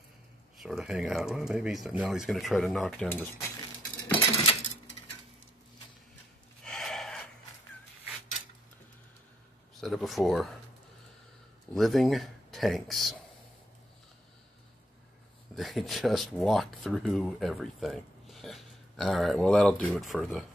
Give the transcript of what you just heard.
Sort of hang out. Well, maybe he's, no, he's going to try to knock down this. Said it before. Living tanks. They just walk through everything. All right, well, that'll do it for the